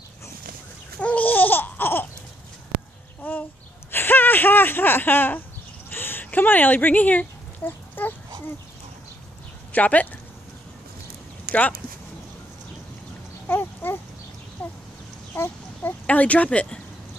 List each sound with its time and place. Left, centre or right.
1.0 s babbling: centre
3.2 s a sound: left
9.7 s speech: centre
13.5 s a sound: left
15.3 s chicken: left
16.1 s speech: centre